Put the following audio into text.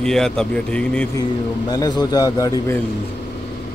है, तबीयत ठीक नहीं थी, मैंने सोचा गाड़ी पे।